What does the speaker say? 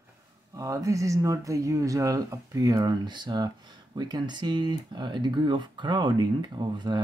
This is not the usual appearance. We can see a degree of crowding of the